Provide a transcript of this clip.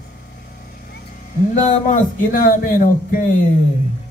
Nada más y nada menos que.